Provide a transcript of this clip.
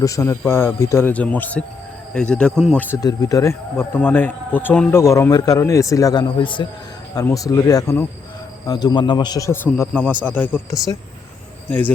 ভিতরে যে মসজিদ, এই যে দেখুন মসজিদের ভিতরে বর্তমানে প্রচণ্ড গরমের কারণে এসি লাগানো হয়েছে। আর মুসল্লিরা এখনও জুমার নামাজ শেষে সুন্নাত নামাজ আদায় করতেছে। এই যে।